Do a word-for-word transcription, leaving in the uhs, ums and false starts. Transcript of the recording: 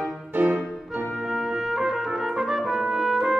(no speech)